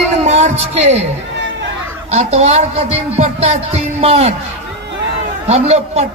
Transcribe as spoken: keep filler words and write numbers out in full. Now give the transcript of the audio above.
मार्च के अतवार का दिन पड़ता है तीन मार्च, हम लोग।